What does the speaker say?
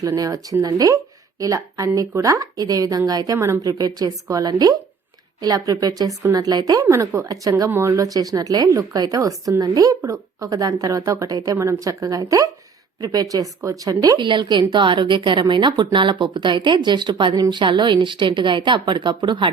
లోనే వచ్చిందండి. ఇలా అన్ని కూడా ఇదే విధంగా అయితే మనం ప్రిపేర్ చేసుకోవాలండి. ఇలా ప్రిపేర్ చేసుకున్నట్లయితే మనకు అచ్చంగా మోల్డ్లో చేసినట్లే లుక్ అయితే వస్తుందండి. ఇప్పుడు ఒకదాని తర్వాత ఒకటైతే మనం చక్కగా అయితే ప్రిపేర్ చేసుకోవచ్చండి. పిల్లలకు ఎంతో ఆరోగ్యకరమైన పుట్నాల పప్పుతో అయితే జస్ట్ 10 నిమిషాల్లో ఇన్స్టెంట్గా అయితే అప్పటికప్పుడు.